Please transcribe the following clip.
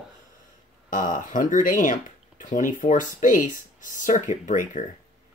100 amp 24 space circuit breaker.